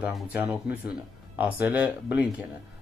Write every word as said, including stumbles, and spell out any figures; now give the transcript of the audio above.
Անվտանգության օգնությունը, ասել է Բլինքենը։